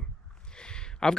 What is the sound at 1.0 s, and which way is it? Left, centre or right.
Speech, centre.